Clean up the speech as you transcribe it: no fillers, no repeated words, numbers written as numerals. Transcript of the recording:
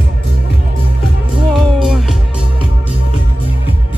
Wow.